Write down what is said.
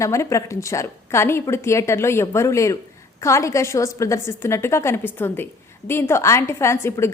ప్రకటించారు. కానీ ఇప్పుడు థియేటర్లో ఎవ్వరూ లేరు. ఖాళీగా షోస్ ప్రదర్శిస్తున్నట్టుగా కనిపిస్తుంది. దీంతో యాంటీ ఫ్యాన్స్ ఇప్పుడు.